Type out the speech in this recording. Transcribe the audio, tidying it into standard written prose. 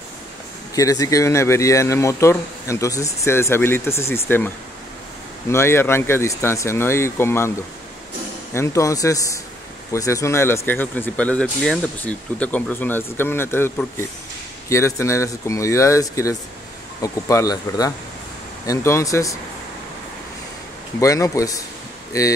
Quiere decir que hay una avería en el motor, entonces se deshabilita ese sistema. No hay arranque a distancia, no hay comando. Entonces, pues es una de las quejas principales del cliente. Pues si tú te compras una de estas camionetas es porque quieres tener esas comodidades, quieres ocuparlas, ¿verdad? Entonces, bueno, pues.